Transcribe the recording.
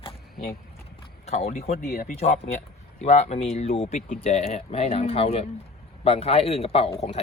นี่ เขาดีโคตรดีนะพี่ชอบตรงเนี้ยที่ว่ามันมีรูปิดกุญแจเนี่ยไม่ให้น้ำเข้าด้วย บางค่ายอื่นกระเป๋าของไทย